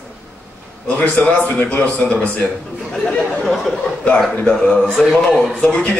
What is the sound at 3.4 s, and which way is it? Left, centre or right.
Speech, centre.